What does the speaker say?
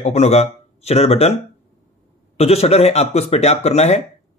Open होगा shutter button. तो जो शटर है आपको इस पर टैप करना है।